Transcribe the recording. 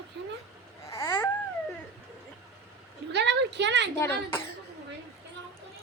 ঢুকে খেয়ে নাই। ধরো।